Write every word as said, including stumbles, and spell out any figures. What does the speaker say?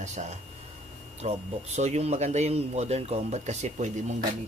Sa Chromebook. So, yung maganda yung Modern Combat kasi pwede mong gamitin.